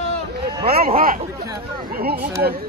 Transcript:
Man, I'm hot.